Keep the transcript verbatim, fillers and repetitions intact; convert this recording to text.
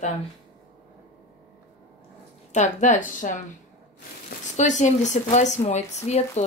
Так, дальше. сто семьдесят восьмой цвет.